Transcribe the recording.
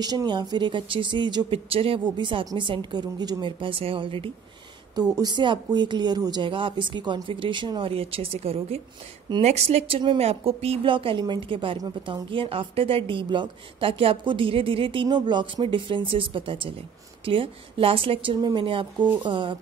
या फिर एक अच्छी सी जो पिक्चर है वो भी साथ में सेंड करूँगी जो मेरे पास है ऑलरेडी, तो उससे आपको ये क्लियर हो जाएगा। आप इसकी कॉन्फ़िगरेशन और ये अच्छे से करोगे। नेक्स्ट लेक्चर में मैं आपको P block element के बारे में बताऊंगी and after that D block, ताकि आपको धीरे धीरे तीनों ब्लॉक्स में डिफरेंसेस पता चले। Clear? Last lecture में मैंने आपको